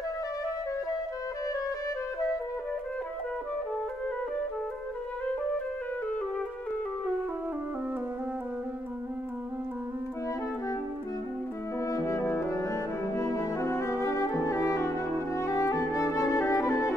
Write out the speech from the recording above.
(no speech)